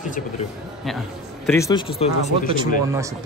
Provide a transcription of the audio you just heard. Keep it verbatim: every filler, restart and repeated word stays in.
Я тебе подарю. Не. Три штучки стоят восемь А, вот почему тысяч рублей. Он носит.